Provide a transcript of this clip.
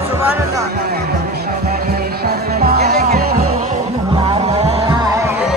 सुभान अल्लाह। ये देखिए।